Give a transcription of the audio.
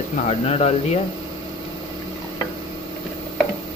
इसमें हार्डनर डाल दिया।